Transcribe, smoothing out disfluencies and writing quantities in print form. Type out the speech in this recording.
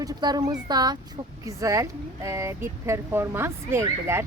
Çocuklarımız da çok güzel bir performans verdiler.